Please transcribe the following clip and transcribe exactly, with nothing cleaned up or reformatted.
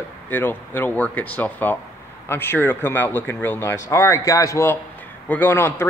It'll, it'll work itself out. I'm sure it'll come out looking real nice. All right, guys, well, we're going on three.